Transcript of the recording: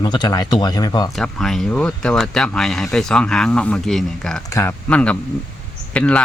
มันก็จะหลายตัวใช่ไหมพ่อ จับให้อยู่แต่ว่าจับให้ไปสองหางเนาะเมื่อกี้นี่ก็ ครับ มันก็เป็นล